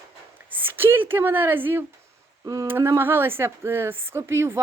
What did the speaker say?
Скільки мене разів намагалася скопіювати.